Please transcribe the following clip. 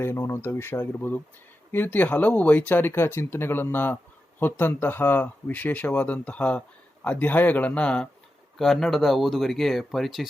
ಏನು ಅನ್ನುವಂಥ ವಿಷಯ ಆಗಿರ್ಬೋದು. ಈ ರೀತಿ ಹಲವು ವೈಚಾರಿಕ ಚಿಂತನೆಗಳನ್ನು ಹೊತ್ತಂತಹ ವಿಶೇಷವಾದಂತಹ ಅಧ್ಯಾಯಗಳನ್ನು ಕನ್ನಡದ ಓದುಗರಿಗೆ ಪರಿಚಯಿಸ.